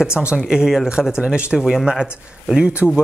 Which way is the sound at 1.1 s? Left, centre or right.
Right.